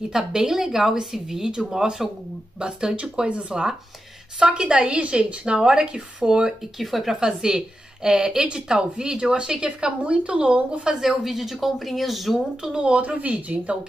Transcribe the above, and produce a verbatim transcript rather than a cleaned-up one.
E tá bem legal esse vídeo, mostra bastante coisas lá. Só que daí, gente, na hora que foi, que foi pra fazer, é, editar o vídeo, eu achei que ia ficar muito longo fazer o vídeo de comprinhas junto no outro vídeo. Então, o